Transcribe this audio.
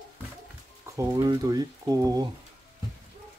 거울도 있고.